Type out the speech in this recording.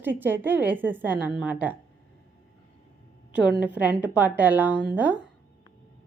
Stitch అయితే వేసేసాను అనమాట. చూడండి ఫ్రంట్ పార్ట్ ఎలా ఉందో.